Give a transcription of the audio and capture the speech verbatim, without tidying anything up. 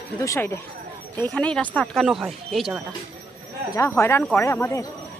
দু সাইডে এইখানেই রাস্তা আটকানো হয়। এই জায়গাটা যা হয়রান করে আমাদের।